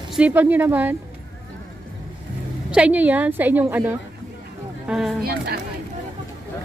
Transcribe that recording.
Sipag niyo naman. Sa inyo yan, sa inyong ano. Ah.